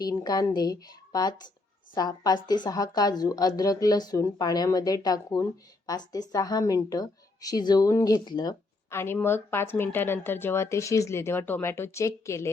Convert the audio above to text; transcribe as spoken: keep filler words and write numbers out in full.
तीन कांदे, पाच सहा पाच ते सहा काजू, अद्रक, लसूण पाण्यामध्ये टाकून पाच ते सहा मिनटं शिजवून घेतलं. आणि मग पाच मिनटानंतर जेव्हा ते शिजले तेव्हा टोमॅटो चेक केले.